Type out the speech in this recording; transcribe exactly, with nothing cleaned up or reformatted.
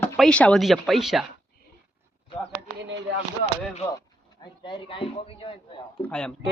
પૈસા વધી જાય પૈસા. હા એમ.